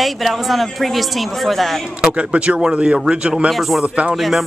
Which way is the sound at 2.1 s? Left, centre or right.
Right.